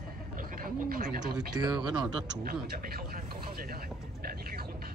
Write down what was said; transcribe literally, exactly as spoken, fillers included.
Dùng cho thì tiêu cái nào rất chú rồi.